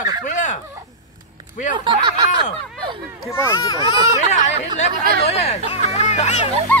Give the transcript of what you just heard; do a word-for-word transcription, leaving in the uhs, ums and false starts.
កាពៀវាខ្លាំងអើ Keep on, keep on. វាឯងហ៊ានលេបអីលុយឯង។